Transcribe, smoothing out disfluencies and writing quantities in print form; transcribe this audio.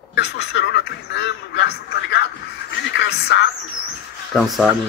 Testosterona treinando, gasta, tá ligado? Vive cansado. Cansado.